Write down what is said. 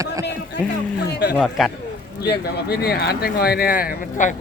งัวกัด เรียกแบบอภินิหารจังหน่อยเนี่ยมันค่อย